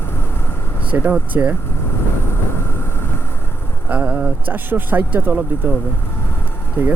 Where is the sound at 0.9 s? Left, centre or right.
Centre.